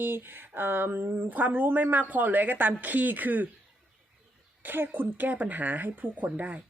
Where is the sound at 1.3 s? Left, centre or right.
Right.